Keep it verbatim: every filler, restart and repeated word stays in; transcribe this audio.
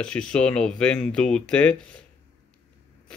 Si sono vendute.